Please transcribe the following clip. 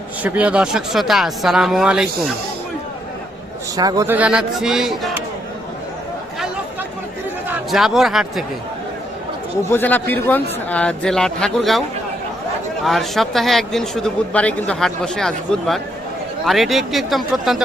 সুপ্রিয় দর্শক শ্রোতা, আসসালামু আলাইকুম। স্বাগত জানাচ্ছি জাবর হাট থেকে, উপজেলা পীরগঞ্জ, জেলা ঠাকুরগাঁও। আর সপ্তাহে একদিন শুধু বুধবারে কিন্তু হাট বসে, আজ বুধবার। আর এটি একটি একদম প্রত্যন্ত।